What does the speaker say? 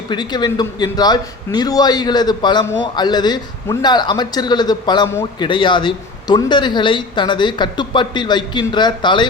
பிடிக்க வேண்டும் என்றால் நிர்வாகிகளது பலமோ அல்லது முன்னாள் அமைச்சர்களது பலமோ கிடையாது. தொண்டர்களை தனது கட்டுப்பாட்டில் வைக்கின்ற.